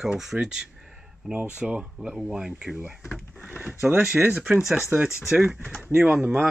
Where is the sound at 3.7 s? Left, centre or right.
Right.